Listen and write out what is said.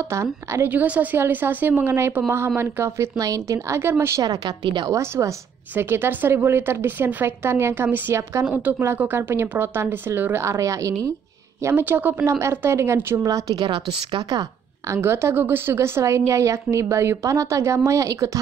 Ada juga sosialisasi mengenai pemahaman COVID-19 agar masyarakat tidak was-was. Sekitar 1.000 liter disinfektan yang kami siapkan untuk melakukan penyemprotan di seluruh area ini, yang mencakup 6 RT dengan jumlah 300 KK. Anggota gugus tugas lainnya yakni Bayu Panatagama yang ikut